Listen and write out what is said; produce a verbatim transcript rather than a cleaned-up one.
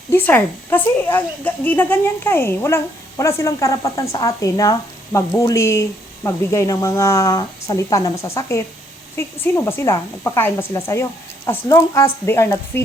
Deserve. Kasi uh, ginaganyan ka eh. Walang, wala silang karapatan sa atin na magbully, magbigay ng mga salita na masasakit. Si- Sino ba sila? Nagpakain ba sila sa'yo? As long as they are not feeding